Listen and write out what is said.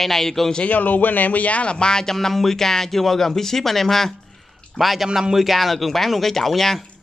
Cây này thì Cường sẽ giao lưu với anh em với giá là 350k chưa bao gồm phí ship anh em ha. 350k là Cường bán luôn cái chậu nha.